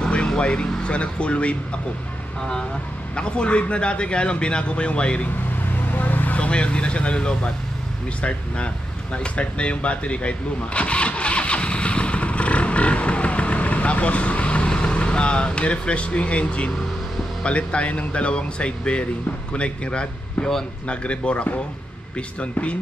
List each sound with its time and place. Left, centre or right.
0.1 s speech: left
3.2 s speech: left
5.9 s vehicle: left
6.3 s speech: left
9.1 s vehicle: left
17.4 s speech: left